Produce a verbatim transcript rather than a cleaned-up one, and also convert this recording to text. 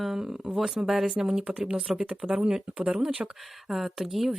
восьме березня, мені потрібно зробити подаруночок, тоді.